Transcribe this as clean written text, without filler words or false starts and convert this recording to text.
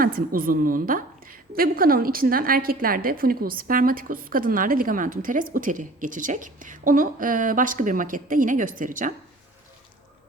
Santim uzunluğunda ve bu kanalın içinden erkeklerde funiculus spermaticus, kadınlarda ligamentum teres uteri geçecek. Onu başka bir makette yine göstereceğim.